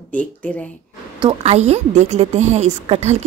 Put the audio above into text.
देखते रहें। तो आइए देख लेते हैं इस कटहल की।